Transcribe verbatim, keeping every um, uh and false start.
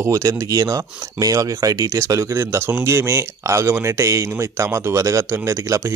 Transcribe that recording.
ඔහු එතෙන්ද කියනවා මේ වගේ ක්‍රයිටීරියාස් බැලුව කියලා. ඉතින් දසුන්ගේ මේ ආගමනයට ඒ ඉනිම ඉතාමත් වැදගත් වෙන්න ඇති කියලා අපි.